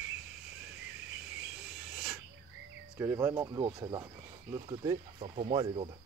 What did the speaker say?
Parce qu'elle est vraiment lourde celle-là. De l'autre côté, enfin pour moi elle est lourde.